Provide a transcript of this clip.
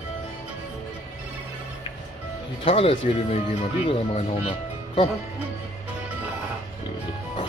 Die Taler ist hier, die mir gegeben hat. Die soll da mal reinhauen. Da. Komm. Ach,